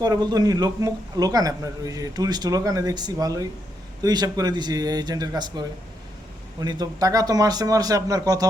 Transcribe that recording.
করে বলতে উনি লোক আনে, আপনার ওই যে টুরিস্ট লোক আনে, দেখছি ভালোই। তো হিসাব করে দিছি এজেন্টের কাজ করে। উনি তো টাকা তো মারছে মারছে, আপনার কথা।